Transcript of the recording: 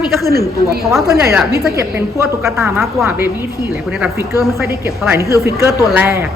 มีก็คือหนึ่งตัว เพราะว่าส่วนใหญ่อะพี่จะเก็บเป็นพวกตุ๊กตามากกว่า baby tee เลยคนนี้แต่ figure ไม่ค่อยได้เก็บเท่าไหร่นี่คือ figure ตัวแรก